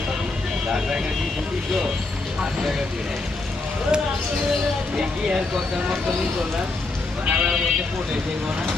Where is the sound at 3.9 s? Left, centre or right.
Right.